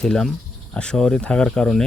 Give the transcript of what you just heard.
ছিলাম। আর শহরে থাকার কারণে।